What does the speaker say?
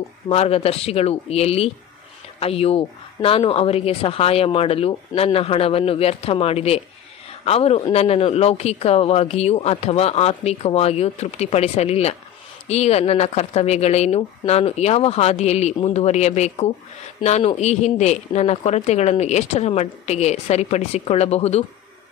ಮಾರ್ಗದರ್ಶಿಗಳು ಎಲ್ಲಿ? ಅಯ್ಯೋ, ನಾನು ಅವರಿಗೆ ಸಹಾಯ ಮಾಡಲು ನನ್ನ ಹಣವನ್ನು ವ್ಯರ್ಥ ಮಾಡಿದೆ. ಅವರು ನನ್ನನ್ನು ಲೌಕಿಕವಾಗಿಯೂ ಅಥವಾ ಆತ್ಮಿಕವಾಗಿಯೂ ತೃಪ್ತಿಪಡಿಸಲಿಲ್ಲ. ಈಗ ನನ್ನ ಕರ್ತವ್ಯಗಳೇನು? ನಾನು ಯಾವ ಹಾದಿಯಲ್ಲಿ ಮುಂದುವರಿಯಬೇಕು? ನಾನು ಈ ಹಿಂದೆ ನನ್ನ ಕೊರತೆಗಳನ್ನು ಎಷ್ಟರ ಮಟ್ಟಿಗೆ ಸರಿಪಡಿಸಿಕೊಳ್ಳಬಹುದು?